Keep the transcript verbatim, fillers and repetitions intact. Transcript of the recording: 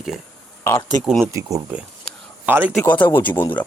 আর্থিক উন্নতি করবে। আরেকটি কথা বলছি বন্ধুরা।